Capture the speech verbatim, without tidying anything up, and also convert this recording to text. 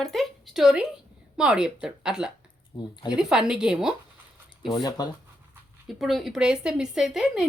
పడితే స్టోరీ మావాడు చెప్తాడు అట్లా. ఇది ఫన్నీ గేము. ఎవరు చెప్పాలి? ఇప్పుడు ఇప్పుడు వేస్తే మిస్ అయితే నేను.